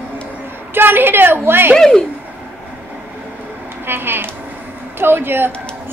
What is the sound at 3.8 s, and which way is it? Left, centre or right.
A woman's voice, right.